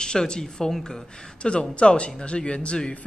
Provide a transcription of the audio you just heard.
设计风格。这种造型呢是源自于。